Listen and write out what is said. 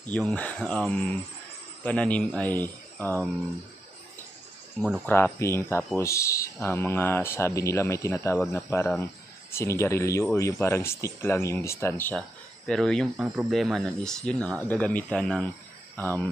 Yung pananim ay monocropping, tapos mga sabi nila may tinatawag na parang sinigarilyo or yung parang stick lang yung distansya. Pero yung ang problema nun is yun na nga, gagamitan ng